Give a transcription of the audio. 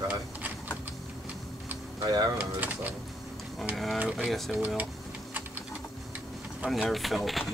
Cry. Oh yeah, I remember this level. Oh, yeah, I guess I will. I've never felt.